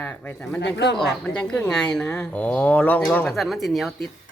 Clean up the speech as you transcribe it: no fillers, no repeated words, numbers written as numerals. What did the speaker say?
ไว้แต่มันจังเครื่องออกมันจังเครื่องง่ายนะ อ๋อลอง ว่าซั่นมันสิเหนียวติด